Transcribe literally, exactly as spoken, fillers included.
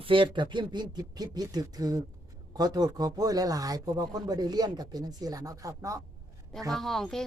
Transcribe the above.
เฟซกับพิมพ์พิมพ์ผิดผิดถูกถูกขอโทษขอโพยหลายๆเพราะว่าคนบ่ได้เรียนก็เป็นจังซี่ล่ะเนาะครับเนาะ แต่ว่าห้องเพลง